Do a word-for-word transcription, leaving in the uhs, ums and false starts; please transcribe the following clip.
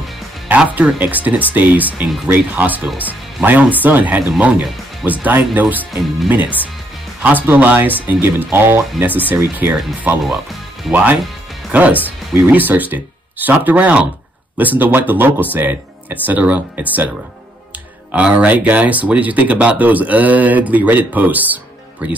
After extended stays in great hospitals. My own son had pneumonia, was diagnosed in minutes, hospitalized and given all necessary care and follow-up. Why? Because we researched it, shopped around, listened to what the locals said, et cetera, et cetera. All right, guys, so what did you think about those ugly Reddit posts? Pretty